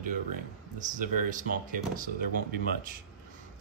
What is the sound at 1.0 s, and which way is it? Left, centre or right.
Speech, right.